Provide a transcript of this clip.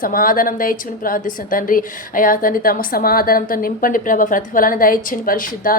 సమాధానం దయచేయమని ప్రార్థిస్తున్నాను తండ్రి. అయా తండ్రి, తమ సమాధానంతో నింపండి ప్రభా, ప్రతిఫలాన్ని దయచేయండి పరిశుద్ధ.